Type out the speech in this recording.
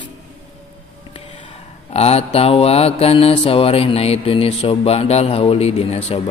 Atawa kana sawarehna itu nisab ba'dal hauli dina.